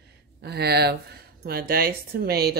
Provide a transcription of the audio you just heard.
I have my diced tomato.